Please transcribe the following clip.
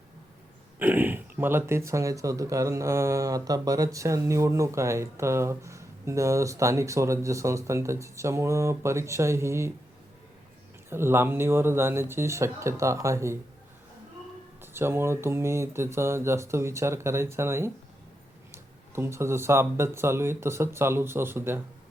मला तेच सांगायचं होतं, कारण आता बऱ्याचशा निवडणुका आहेत स्थानिक स्वराज्य संस्थांच्या, त्याच्यामुळं परीक्षा ही लांबणीवर जाण्याची शक्यता आहे. त्याच्यामुळं तुम्ही त्याचा जास्त विचार करायचा नाही. तुमचा जसा अभ्यास चालू आहे तसंच चालूच असू द्या.